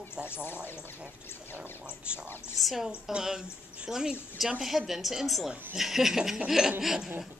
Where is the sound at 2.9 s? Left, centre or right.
Centre.